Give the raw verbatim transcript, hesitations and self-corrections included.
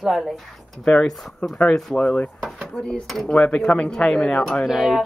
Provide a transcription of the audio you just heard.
Slowly. Very, very slowly. What do you think? We're becoming tame in our own Yeah. age.